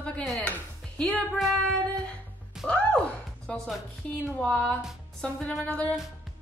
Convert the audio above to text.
Fucking pita bread. Ooh! It's also a quinoa, something of another.